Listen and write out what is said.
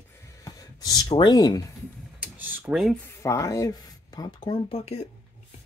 Scream. Scream 5 popcorn bucket.